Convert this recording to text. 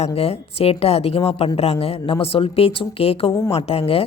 சேட்டை அதிகமாக பண்ணுறாங்க. நம்ம சொல் பேச்சும் கேட்கவும் மாட்டாங்க.